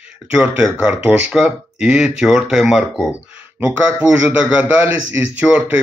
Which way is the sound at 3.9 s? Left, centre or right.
Right.